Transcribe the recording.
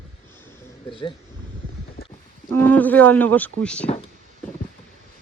Держи. Воно ж реально важкуще.